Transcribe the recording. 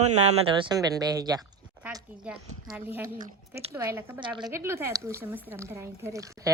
ના, અમારે વસંતબેન બેસી ગયા. થાકી ગયા હાલી હાલી. કેટલું હાલ્યા ખબર આપણે? કેટલું થાય તું છે મસ્તરામ ધરા અહીં ઘરે.